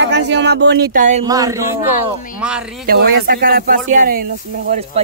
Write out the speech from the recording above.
La canción más bonita del mundo. Más rico, más rico. Te voy a sacar a pasear en los mejores países.